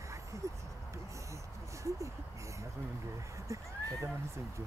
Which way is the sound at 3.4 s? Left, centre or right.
Right.